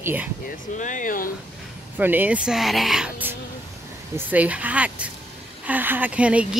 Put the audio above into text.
Yeah. Yes, ma'am. From the inside out. It say hot. How hot can it get?